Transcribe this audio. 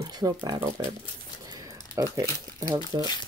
It's no battle, babe. Okay, I have the